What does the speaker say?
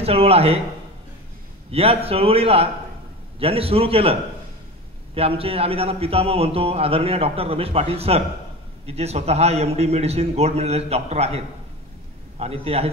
चळवळ आहे. या चळवळीला ज्यांनी सुरू केलं ते आमचे, आम्ही त्यांना पितामह म्हणतो, आदरणीय डॉक्टर रमेश पाटील सर, की जे स्वतः MD medicine gold medalist doctor आहेत आणि ते आहेत.